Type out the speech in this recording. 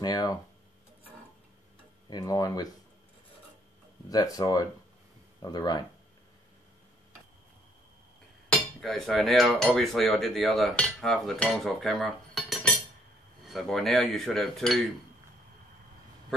Now in line with that side of the rein. Okay, so now obviously I did the other half of the tongs off camera. So by now you should have two.